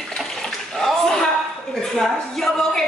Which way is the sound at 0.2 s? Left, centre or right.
Centre.